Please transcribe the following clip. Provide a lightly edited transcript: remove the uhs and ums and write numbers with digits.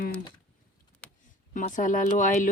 మసాలాలు, ఆయిల్.